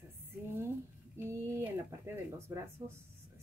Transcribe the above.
Así. Y en la parte de los brazos.